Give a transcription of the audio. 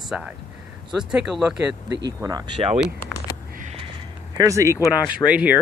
Side. So let's take a look at the Equinox, shall we? Here's the Equinox right here.